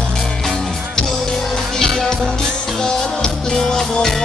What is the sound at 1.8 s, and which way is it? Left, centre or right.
Music, centre.